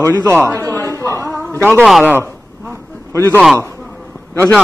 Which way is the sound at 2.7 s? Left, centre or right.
Left.